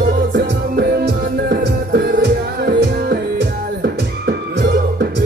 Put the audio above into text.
A mi manera de perrear. No.